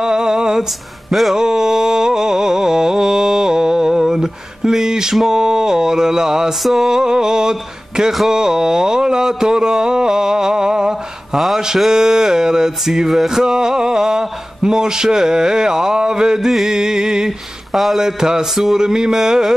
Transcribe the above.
מאוד לשמור לעשות ככל התורה אשר ציווך משה עבדי, אל תסור ממנה.